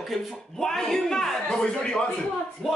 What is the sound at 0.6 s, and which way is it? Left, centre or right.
Speech, centre.